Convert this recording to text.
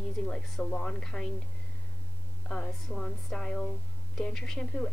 Using like salon style dandruff shampoo.